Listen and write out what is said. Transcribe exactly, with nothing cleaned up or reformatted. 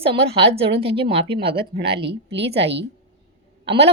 समोर हात जोडून त्यांची माफी मागत म्हणाली, प्लीज I, आम्हाला.